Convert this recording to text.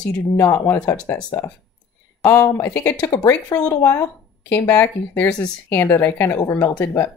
You do not want to touch that stuff. I think I took a break for a little while, came back. There's this hand that I kind of over melted, but